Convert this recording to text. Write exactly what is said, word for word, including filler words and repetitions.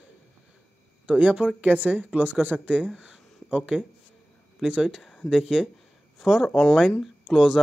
तो यहाँ पर कैसे क्लोज कर सकते हैं, okay please wait. देखिए for online closure.